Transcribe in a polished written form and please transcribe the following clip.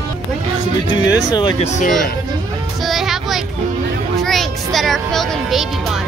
Should we do this or like a soda? So they have like drinks that are filled in baby bottles.